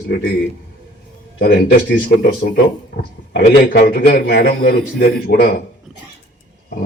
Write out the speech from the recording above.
చాలా ఇంట్రెస్ట్ తీసుకుంటూ వస్తుంటాం. అలాగే కలెక్టర్ గారు, మేడం గారు వచ్చిన దగ్గర నుంచి కూడా.